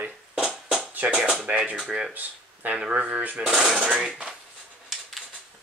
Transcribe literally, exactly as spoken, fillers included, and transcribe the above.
Check out the Badger grips. And the river's been running great.